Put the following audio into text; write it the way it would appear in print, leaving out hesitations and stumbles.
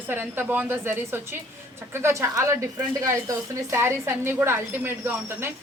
Sir ఎంత బాగుందో, జరీస్ వచ్చి చక్కగా చాలా డిఫరెంట్ గా అయితే వస్తున్నాయి. శారీస్ అన్ని కూడా అల్టిమేట్ గా ఉంటున్నాయి.